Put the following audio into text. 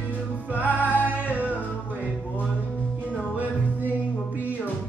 Fly away, boy. You know everything will be okay.